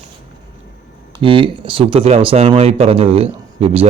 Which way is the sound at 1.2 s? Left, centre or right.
Right.